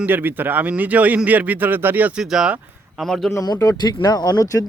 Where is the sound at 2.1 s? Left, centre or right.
Centre.